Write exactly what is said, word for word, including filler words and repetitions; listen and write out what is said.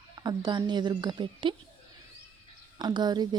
అద్దాన్ని ఎదురుగ్గా పెట్టి ఆ గౌరీ.